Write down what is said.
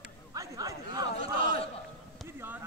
Ajde, ajde, ajde. Idi,